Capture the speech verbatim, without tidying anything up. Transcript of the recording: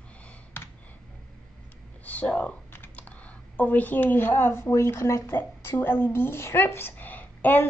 So over here you have where you connect the two L E D strips, and